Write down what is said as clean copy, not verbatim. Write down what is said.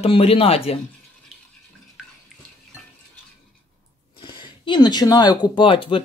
Маринаде. И начинаю купать в